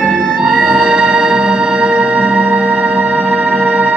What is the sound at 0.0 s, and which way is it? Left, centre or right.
Music, centre.